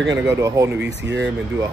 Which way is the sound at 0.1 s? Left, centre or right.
Centre.